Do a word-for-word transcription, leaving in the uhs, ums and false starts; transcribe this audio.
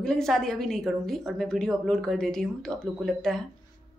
लेकिन शादी अभी नहीं करूँगी और मैं वीडियो अपलोड कर देती हूँ तो आप लोग को लगता है।